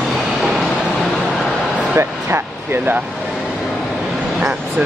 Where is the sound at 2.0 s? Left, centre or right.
Right.